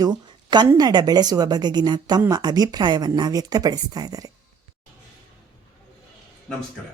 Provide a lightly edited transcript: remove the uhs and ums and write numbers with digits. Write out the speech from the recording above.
ಕನ್ನಡ ಬೆಳೆಸುವ ಬಗೆಗಿನ ತಮ್ಮ ಅಭಿಪ್ರಾಯವನ್ನು ವ್ಯಕ್ತಪಡಿಸ್ತಾ ಇದ್ದಾರೆ. ನಮಸ್ಕಾರ.